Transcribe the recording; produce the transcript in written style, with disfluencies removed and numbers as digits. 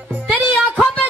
तेरी आंखों पे।